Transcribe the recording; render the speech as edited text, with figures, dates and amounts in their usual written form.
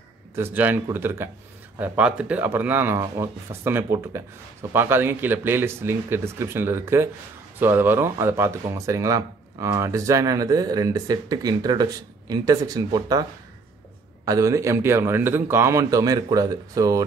Disjoint கொடுத்துருக்கேன். அதை பார்த்துட்டு அப்புறம் தான் நான் ஃபஸ்ட் சம்மே போட்டிருக்கேன். ஸோ பார்க்காதீங்க, கீழே பிளேலிஸ்ட் லிங்க் டிஸ்கிரிப்ஷனில் இருக்குது. ஸோ அதை வரும், அதை பார்த்துக்கோங்க, சரிங்களா? டிஸ்ஜாயின் ஆனது ரெண்டு செட்டுக்கு இன்டர்செக்ஷன் போட்டால் அது வந்து எம்டி ஆகணும், ரெண்டுத்துக்கும் காமன் டேர்மே இருக்கக்கூடாது. ஸோ.